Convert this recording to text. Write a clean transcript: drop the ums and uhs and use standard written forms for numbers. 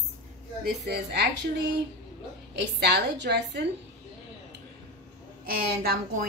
This is actually a salad dressing, and I'm going